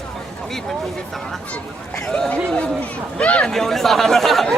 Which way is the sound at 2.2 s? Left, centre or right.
Left.